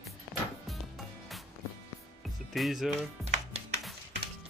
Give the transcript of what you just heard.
It's a teaser.